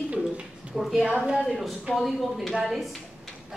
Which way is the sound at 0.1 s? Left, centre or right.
Right.